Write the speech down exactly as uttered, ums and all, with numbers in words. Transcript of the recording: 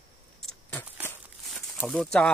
Khẩu đô cha.